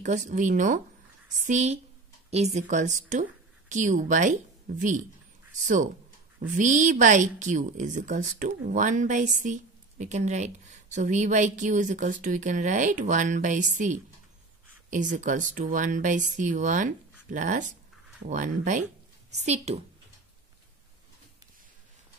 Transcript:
Because we know C is equals to Q by V. So V by Q is equals to 1 by C, we can write. So V by Q is equals to, we can write 1 by C is equals to 1 by C1 plus 1 by C2.